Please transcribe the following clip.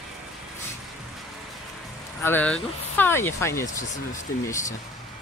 Ale no fajnie, fajnie jest w tym mieście.